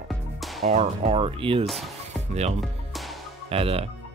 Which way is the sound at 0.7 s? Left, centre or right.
Right.